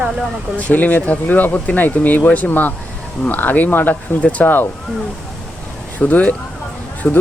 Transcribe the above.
তাহলেও আমার কোনো ছেলে মেয়ে থাকলেও আপত্তি নাই। তুমি এই বয়সে মা আগেই মা ডাক শুনতে চাও? শুধু শুধু।